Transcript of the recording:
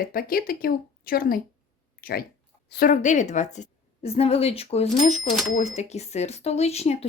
Пакетиків, чорний чай. 49,20. З невеличкою знижкою по ось такий сир столичний. Тут.